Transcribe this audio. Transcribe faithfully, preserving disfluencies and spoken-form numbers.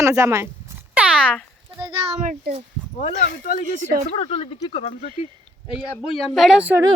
না জামাই। কোথায় যাও আমার। বলো, আমি টলি গেছি, এত বড় টলি দিয়ে কি করবো? আমি তো কি এই বই আনবো। এটা সরু।